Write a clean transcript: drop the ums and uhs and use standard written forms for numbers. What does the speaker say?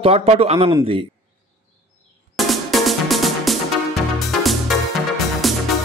తోడ్పాటు అందనుంది.